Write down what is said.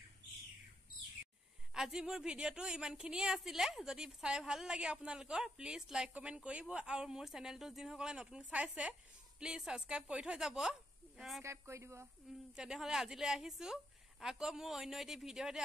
আজি মোৰ ভিডিঅ'টো ইমানখিনিয়ে আছিলে। যদি চাই ভাল লাগে আপোনালোকৰ, please like, comment কৰিব আৰু মোৰ চেনেলটো যিসকলে নতুন চাইছে, প্লিজ ছাবস্ক্ৰাইব কৰি থৈ যাব। ছাবস্ক্ৰাইব কৰি দিব। তেনেহ'লে আজিলৈ আহিছোঁ। আকৌ মোৰ অন্য এটি ভিডিঅ' সৈতে।